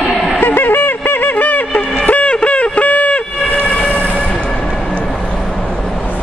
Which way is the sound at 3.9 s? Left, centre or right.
Left.